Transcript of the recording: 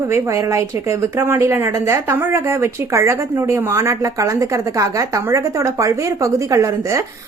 Viral ஆயிட்டு இருக்கு. விக்கிரவாண்டியில நடந்த தமிழக வெற்றி கழகத்தினுடைய மாநாட்டுல கலந்துக்கிறதுக்காக தமிழகத்தோட பல்வேறு பகுதிகளில் இருந்து